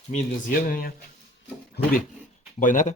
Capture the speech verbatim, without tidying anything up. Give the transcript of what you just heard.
Мідне з'єднання, грубі байонети.